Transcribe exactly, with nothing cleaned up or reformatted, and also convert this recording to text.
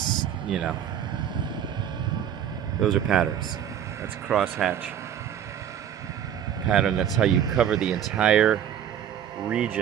You know, those are patterns. That's crosshatch pattern. That's how you cover the entire region.